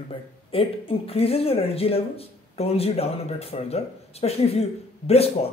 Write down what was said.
Bit. It increases your energy levels, tones you down a bit further, especially if you brisk walk.